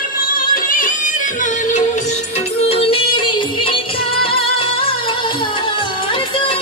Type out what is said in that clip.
মনের মানুষ মনের ভিতর।